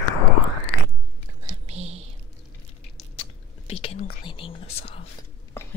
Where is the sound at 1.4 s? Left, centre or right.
Right.